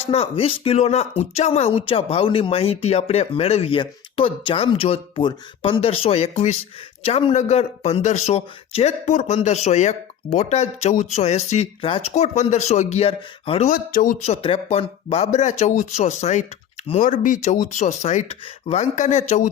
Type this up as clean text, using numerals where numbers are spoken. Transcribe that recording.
ના 20 કિલોના ઊંચામાં ઊંચા ભાવની માહિતી આપણે મેળવીએ તો જામજોધપુર 1521, જામનગર 1500, જેતપુર 1501, બોટાદ 1480, રાજકોટ 1511, હળવદ 1453, બાબરા 1460, મોરબી 1460, વાંકાનેર 14.